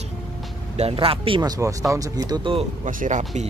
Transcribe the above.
Dan rapi Mas Bos, tahun segitu tuh masih rapi.